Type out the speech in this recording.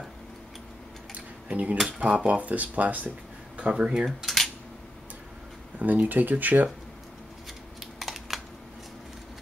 And you can just pop off this plastic cover here. And then you take your chip.